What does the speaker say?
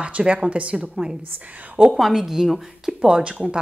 Tiver acontecido com eles, ou com um amiguinho que pode contar.